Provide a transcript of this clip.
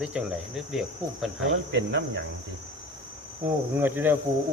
รือจังไดหรือเรียกภูมิเพิ่นให้ มันเป็นน้ำหยังติ โอ้เงือจะได้ปู